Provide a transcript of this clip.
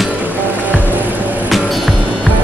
(no speech)